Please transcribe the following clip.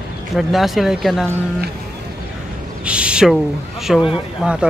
Nagnaa sila ka ng show mga tol.